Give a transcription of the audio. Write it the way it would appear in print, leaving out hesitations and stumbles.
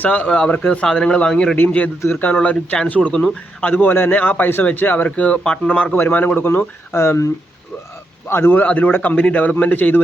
അവർക്ക് സാധനങ്ങൾ വാങ്ങി റെഡീം ചെയ്ത് തീർക്കാനുള്ള ഒരു ചാൻസ് കൊടുക്കുന്നു. അതുപോലെ തന്നെ ആ പൈസ വെച്ച് അവർക്ക് പാർട്ട്ണർമാർക്ക് വരുമാനം കൊടുക്കുന്നു. അതിലൂടെ കമ്പനി ഡെവലപ്മെൻറ്റ് ചെയ്തു.